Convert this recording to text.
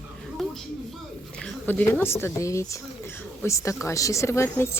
По 99. Ось така ще серветниця.